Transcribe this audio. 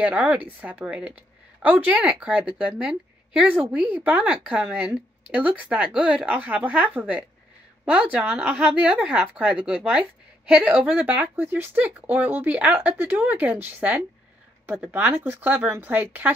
Had already separated. "Oh, Janet," cried the goodman, "here's a wee bannock come in. It looks that good, I'll have a half of it." "Well, John, I'll have the other half," cried the goodwife. "Hit it over the back with your stick, or it will be out at the door again," she said. But the bannock was clever and played catch.